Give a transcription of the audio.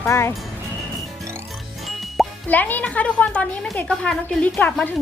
ไป และนี่นะคะทุกคนตอนนี้แม่เกดก็พาน้องเกลลี่กลับมาถึง